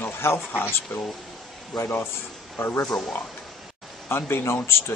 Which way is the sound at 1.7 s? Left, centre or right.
Left.